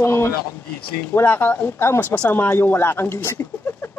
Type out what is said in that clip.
Wala kang gising. Wala ka, mas masama yung wala kang gising.